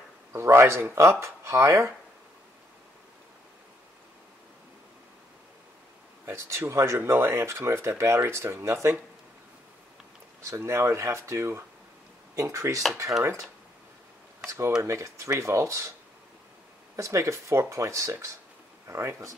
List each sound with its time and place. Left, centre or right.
0.3 s speech: right
6.2 s speech: right
10.4 s speech: right
14.8 s speech: right
16.9 s speech: right